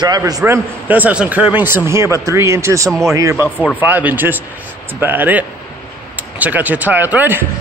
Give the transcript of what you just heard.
Driver's rim does have some curbing, some here about 3 inches, some more here about 4 to 5 inches. That's about it. Check out your tire thread.